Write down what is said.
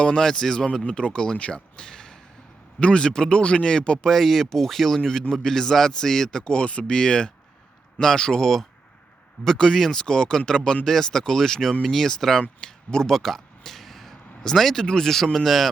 Нації, з вами Дмитро Каланча. Друзі, продовження епопеї по ухиленню від мобілізації такого собі нашого биковінського контрабандиста, колишнього міністра Бурбака. Знаєте, друзі, що мене